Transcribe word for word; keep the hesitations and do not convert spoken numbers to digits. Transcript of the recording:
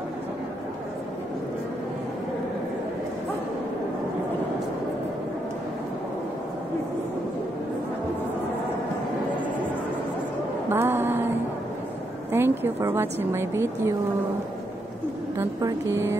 Bye. Thank you for watching my video. Don't forget.